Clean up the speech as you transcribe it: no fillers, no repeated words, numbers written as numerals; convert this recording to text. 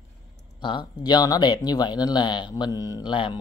Đó, do nó đẹp như vậy nên là mình làm.